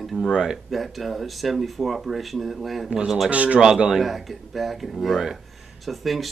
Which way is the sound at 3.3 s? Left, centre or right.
Right.